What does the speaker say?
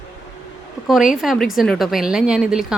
അപ്പോൾ കുറേ ഫാബ്രിക്സ് ഉണ്ട് കേട്ടോ. അപ്പോൾ എല്ലാം ഞാനിതിൽ